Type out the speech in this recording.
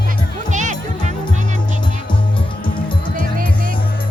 คุณเดชจุดหลังลุงน้อยงามเย็นนะ